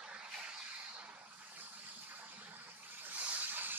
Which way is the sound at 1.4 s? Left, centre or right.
Right.